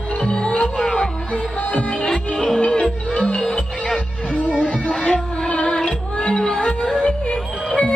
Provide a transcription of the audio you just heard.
พูดคำหวานหวาน